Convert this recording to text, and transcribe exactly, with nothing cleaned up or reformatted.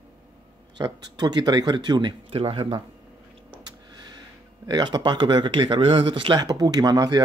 Sem sagt, tvo gítara í hverju tjúni til að hérna eiga alltaf backup ef eitthvað klikkar. Við höfum þurft að sleppa Boogeyman af því.